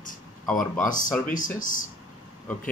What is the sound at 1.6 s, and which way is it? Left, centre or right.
Speech, left.